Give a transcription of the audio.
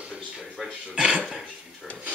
It's registered.